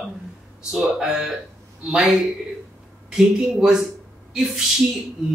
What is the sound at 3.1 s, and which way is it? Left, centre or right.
Speech, centre.